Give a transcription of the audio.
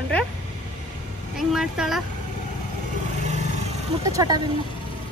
ಹೆಂಗ್ ಮಾಡ್ತಾಳ ಮುಟ್ಟ ಛೋಟಾ ಭೀಮ್ನ.